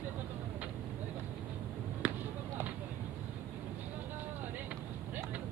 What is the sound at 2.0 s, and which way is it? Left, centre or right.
Basketball bounce, centre.